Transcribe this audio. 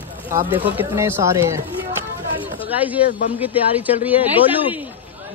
आप देखो कितने सारे हैं। तो गाइस ये बम की तैयारी चल रही है। गोलू।